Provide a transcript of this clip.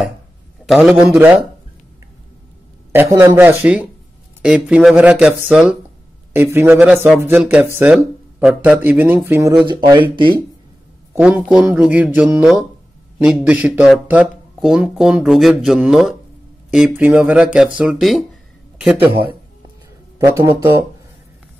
তাহলে বন্ধুরা, এখন আমরা আসি এই প্রিমাভেরা ক্যাপসুল, এই প্রিমাভেরা সফটজেল ক্যাপসুল অর্থাৎ ইভিনিং প্রিমরোজ অয়েলটি কোন কোন রোগীর জন্য নির্দেশিত, অর্থাৎ কোন কোন রোগের জন্য এই প্রিমাভেরা ক্যাপসুলটি খেতে হয়। প্রথমত